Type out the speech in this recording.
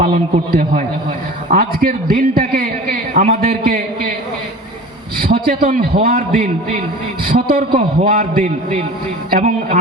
পালন করতে হয়। আজকের দিনটাকে আমাদেরকে সচেতন হওয়ার দিন, সতর্ক হওয়ার দিন এবং।